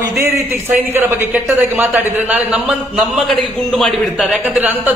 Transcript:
ಇದೇ ರೀತಿ ಸೈನಿಕರ ಬಗ್ಗೆ ಕೆಟ್ಟದಾಗಿ ಮಾತಾಡಿದ್ರೆ ನಾಳೆ ನಮ್ಮ ಕಡೆಗೆ ಗುಂಡು ಮಾಡಿ ಬಿಡ್ತಾರೆ. ಯಾಕಂದ್ರೆ ಅಂತ.